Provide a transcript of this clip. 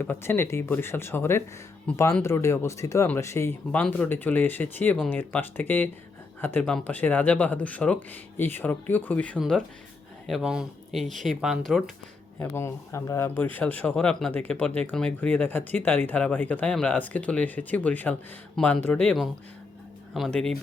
পাচ্ছেন এটি বরিশাল শহরের বান্দ রোডে অবস্থিত। আমরা সেই বান্দ রোডে চলে এসেছি এবং এর পাশ থেকে হাতের বাম পাশে রাজা বাহাদুর সড়ক, এই সড়কটিও খুবই সুন্দর এবং এই সেই বান্দ রোড। এবং আমরা বরিশাল শহর আপনাদেরকে পর্যায়ক্রমে ঘুরিয়ে দেখাচ্ছি, তারই ধারাবাহিকতায় আমরা আজকে চলে এসেছি বরিশাল বান্দ রোডে এবং আমাদের এই।